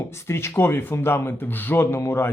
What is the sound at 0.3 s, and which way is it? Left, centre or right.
Speech, left.